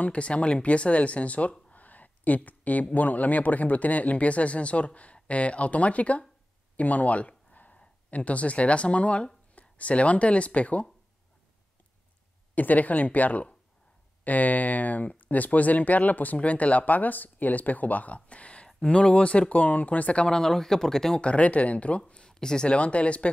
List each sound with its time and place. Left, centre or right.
0.0 s speech: left
6.8 s a sound: left
8.1 s speech: left
12.5 s speech: left
20.2 s speech: centre
21.2 s speech: left
22.2 s a sound: centre
22.7 s speech: left